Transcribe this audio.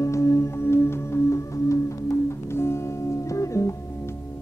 (no speech)